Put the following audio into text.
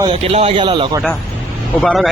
કેટલા વાગ્યા લખોટા? ઉભા રહો.